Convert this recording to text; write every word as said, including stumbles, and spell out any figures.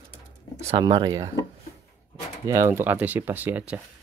Samar ya. Ya untuk antisipasi aja.